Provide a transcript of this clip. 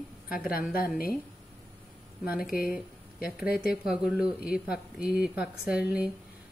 ఆ గ్రంథాన్ని మనకి ఎక్కడైతే పగుళ్ళు ఈ పక్క సైడ్ని.